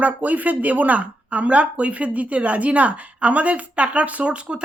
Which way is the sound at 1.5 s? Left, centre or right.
Right.